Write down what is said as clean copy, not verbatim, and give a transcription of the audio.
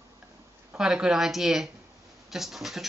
Quite a good idea just for